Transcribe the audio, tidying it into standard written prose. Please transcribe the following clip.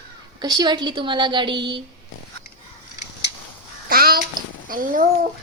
कशी वाटली तुम्हाला गाडी?